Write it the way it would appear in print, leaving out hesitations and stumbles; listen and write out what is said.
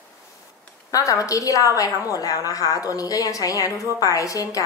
นอกจากเมื่อกี้ที่เล่าไปทั้งหมดแล้วนะคะ ตัวนี้ก็ยังใช้งานทั่วๆไปเช่นกัน